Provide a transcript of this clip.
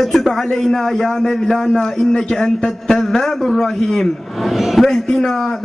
Tüb aleyna ya Mevlana inneke entet tevvabur rahim. Vehdina.